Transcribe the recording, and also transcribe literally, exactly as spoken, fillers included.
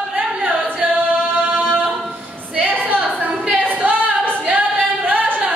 Людям. С Иисусом Христом, святым.